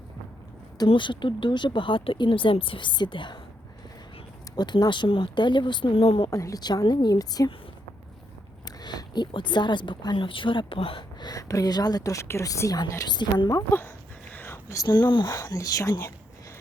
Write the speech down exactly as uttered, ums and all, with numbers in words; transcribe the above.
Тому що тут дуже багато іноземців всіде. От в нашому готелі в основному англічани, німці. І от зараз буквально вчора приїжджали трошки росіяни. Росіян мало, в основному англічани.